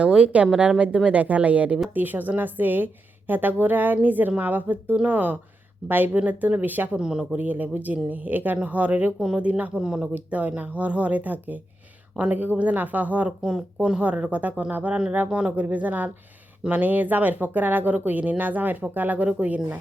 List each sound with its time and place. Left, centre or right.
0.0 s speech: right
1.0 s speech: right
6.9 s speech: centre
7.3 s speech: right
9.7 s speech: centre
10.2 s speech: right
13.4 s speech: centre
14.0 s speech: right
15.3 s speech: right
15.5 s speech: right